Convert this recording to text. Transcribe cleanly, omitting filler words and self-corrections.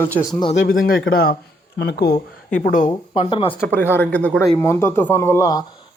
చేస్తుందో అదేవిధంగా ఇక్కడ మనకు ఇప్పుడు పంట నష్టపరిహారం కింద కూడా ఈ మొంథా తుఫాన్ వల్ల.